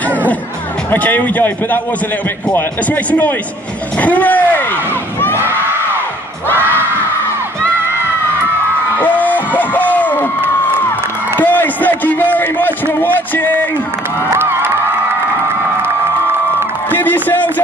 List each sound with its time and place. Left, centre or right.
0.8 s a man's voice: centre
8.9 s music: left
11.3 s a sound: left
13.0 s a man's voice: left
14.3 s music: right
15.8 s crowd: right
17.0 s a sound: left